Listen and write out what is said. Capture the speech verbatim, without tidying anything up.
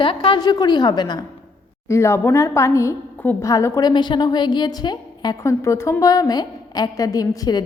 কার্যকরী হবে না। লবণ আর পানি খুব ভালো করে মেশানো হয়ে গিয়েছে। এখন প্রথম বয়মে একটা ডিম ছেড়ে।